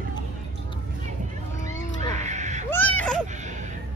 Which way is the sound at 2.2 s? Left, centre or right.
Right.